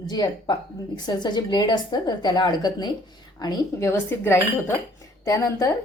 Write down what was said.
मिक्सरचं जे ब्लेड असतं तर त्याला अडकत नाही आणि व्यवस्थित ग्राइंड होतं. त्यानंतर.